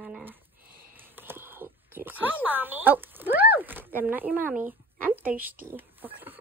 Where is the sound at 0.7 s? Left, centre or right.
Right.